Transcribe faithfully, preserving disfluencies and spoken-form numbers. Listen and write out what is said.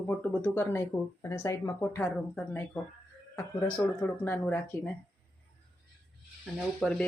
મોટું બધું કરી નાખ્યું અને સાઈડમાં કોઠાર રૂમ કરી નાખ્યો, આખું રસોડું થોડુંક નાનું રાખીને, અને ઉપર બે.